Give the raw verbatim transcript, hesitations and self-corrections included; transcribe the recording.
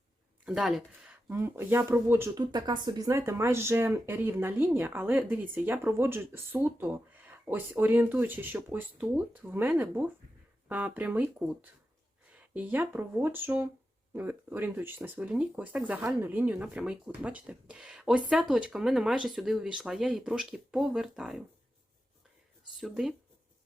Далі я проводжу тут така собі, знаєте, майже рівна лінія, але дивіться, я проводжу суто, ось орієнтуючись, щоб ось тут в мене був прямий кут. І я проводжу, орієнтуючись на свою лінійку, ось так загальну лінію на прямий кут. Бачите? Ось ця точка в мене майже сюди увійшла. Я її трошки повертаю сюди.